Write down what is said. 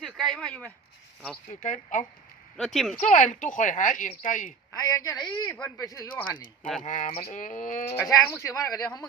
ซื้อไก่มาอยู่ไหม ซื้อไก่เอา แล้วทิม ก็ไอ้ตัวข่อยหาเองไก่ หาเองจังไดเพิ่นไปซื้ออยู่หั่นนี่ เอาหามันเออ กระช่างมึงซื้อมาแล้วก็เดี๋ยวมึง